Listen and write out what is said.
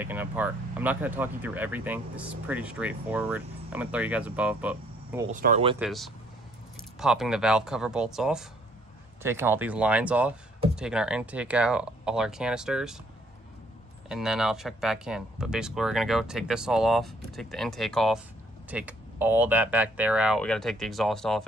Taking it apart. I'm not going to talk you through everything. This is pretty straightforward. I'm going to throw you guys above, but what we'll start with is popping the valve cover bolts off, taking all these lines off, taking our intake out, all our canisters, and then I'll check back in. But basically we're going to go take this all off, take the intake off, take all that back there out. We got to take the exhaust off.